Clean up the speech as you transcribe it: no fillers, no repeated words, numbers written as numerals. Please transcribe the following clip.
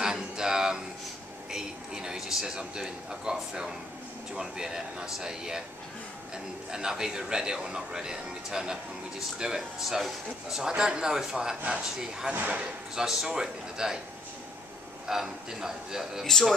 And he just says, I've got a film, do you want to be in it? And I say, yeah. And I've either read it or not read it, and we turn up and we just do it. So I don't know if I actually had read it, because I saw it the other day, didn't I? You saw